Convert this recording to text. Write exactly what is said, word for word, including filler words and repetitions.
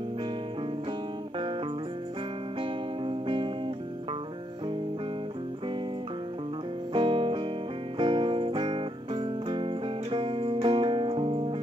(no speech)